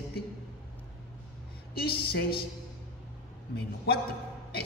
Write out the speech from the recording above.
Y 6 menos 4.